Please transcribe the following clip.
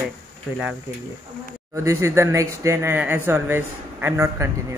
है फिलहाल के लिए। तो this is the next day and as always I am not continue.